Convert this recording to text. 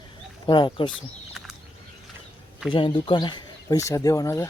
ફરાર કરશું. તો જ્યાં દુકાને પૈસા દેવાના હતા.